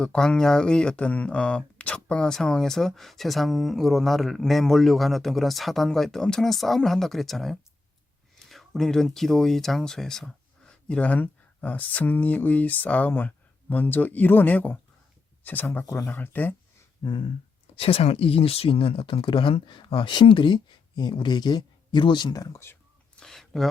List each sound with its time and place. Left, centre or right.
0.0 s speech: centre
17.0 s a sound: left
18.8 s speech: left
22.5 s speech: left
23.2 s speech: centre